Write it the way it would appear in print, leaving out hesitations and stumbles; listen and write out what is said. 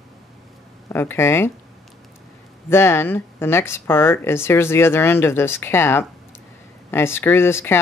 Okay. Then the next part is, here's the other end of this cap. I screw this cap